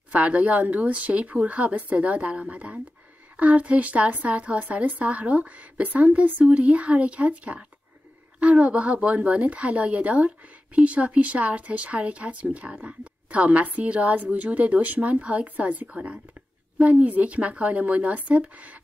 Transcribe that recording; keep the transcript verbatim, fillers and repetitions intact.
فردای آن روز شیپورها به صدا درآمدند. ارتش در سرتاسر صحرا به سمت سوریه حرکت کرد. عرابه ها به عنوان طلایه‌دار پیشا پیش ارتش حرکت می‌کردند تا مسیر را از وجود دشمن پاک سازی کنند و نیز یک مکان مناسب.